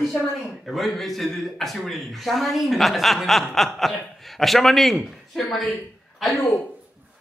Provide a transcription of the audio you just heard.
Sciamanin. E voi invece dite a Sciamanin. Sciamanin. A Sciamanin. Sciamanin. Aiù.